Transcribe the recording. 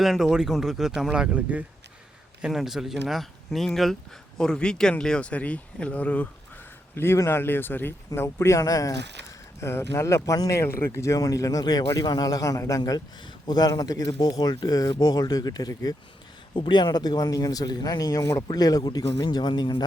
ஓடிக்கொண்டிருக்கிற தமிழாக்களுக்கு என்னென்னு சொல்லி சொன்னால், நீங்கள் ஒரு வீக்கெண்ட்லேயோ சரி, இல்லை ஒரு லீவு நாள்லேயோ சரி, இந்த இப்படியான நல்ல பண்ணைகள் இருக்குது ஜெர்மனியில், நிறைய வடிவான அழகான இடங்கள். உதாரணத்துக்கு இது போஹோல்டு கிட்ட இருக்குது. இப்படியான இடத்துக்கு வந்தீங்கன்னு சொல்லிங்கன்னா, நீங்கள் உங்களோட பிள்ளைகளை கூட்டிக் கொண்டு இங்கே வந்தீங்கன்னா.